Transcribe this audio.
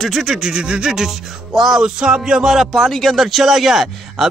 वाह, सांप जो हमारा पानी के अंदर चला गया है।